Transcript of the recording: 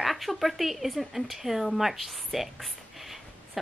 Her actual birthday isn't until March 6th. So